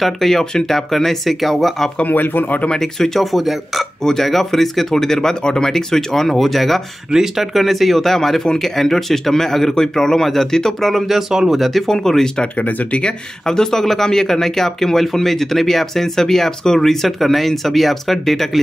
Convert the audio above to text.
का ये option tap करना है। इससे क्या होगा, आपका mobile phone automatic switch off हो जाएगा। फिर इसके थोड़ी देर बाद automatic switch on हो जाएगा। रीस्टार्ट करने से ये होता है, हमारे फोन के एंड्रॉइड सिस्टम में अगर कोई प्रॉब्लम आ जाती है तो प्रॉब्लम जो है सॉल्व हो जाती है फोन को रीस्टार्ट करने से, ठीक है। अब दोस्तों अगला काम ये करना है कि आपके मोबाइल फोन में जितने भी ऐप्स हैं इन सभी ऐप्स को रीसेट करना है, इन सभी ऐप्स का डेटा क्लियर।